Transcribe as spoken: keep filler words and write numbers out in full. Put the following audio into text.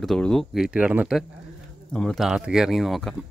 തൊഴുതു. ഗേറ്റ് കടന്നിട്ട് നമ്മൾ താഴത്തേക്ക് ഇറങ്ങി നോക്കാം.